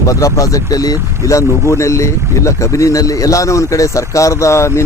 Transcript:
ಭದ್ರಾ ಪ್ರಾಜೆಕ್ಟಲ್ಲಿ, ಇಲ್ಲ ನುಗುನಲ್ಲಿ, ಇಲ್ಲ ಕಬಿನಿನಲ್ಲಿ, ಎಲ್ಲಾನು ಒಂದು ಕಡೆ ಸರ್ಕಾರದ ಮೀನು.